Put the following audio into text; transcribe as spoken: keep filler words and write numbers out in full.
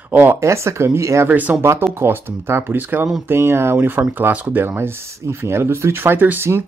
Ó, essa Cammy é a versão Battle Costume, tá? Por isso que ela não tem o uniforme clássico dela, mas enfim, ela é do Street Fighter cinco.